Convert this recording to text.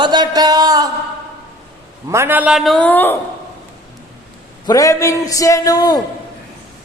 మొదట మనలను ప్రేమించెను.